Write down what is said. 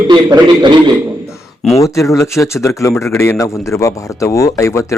Parade ಕರಿಬೇಕು ಅಂತ. 32 ಲಕ್ಷ ಚದರ ಕಿಲೋಮೀಟರ್ ಗಡಿಯನ್ನು ಹೊಂದಿರುವ ಭಾರತವು 52.